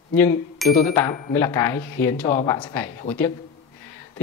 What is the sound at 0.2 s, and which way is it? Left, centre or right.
Speech, centre.